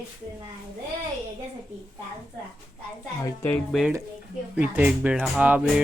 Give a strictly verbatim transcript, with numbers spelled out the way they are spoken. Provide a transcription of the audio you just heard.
नाही रे, याच्यासाठी कालचा कालचा. इथे एक बेड, इथे एक बेड, हा बेड.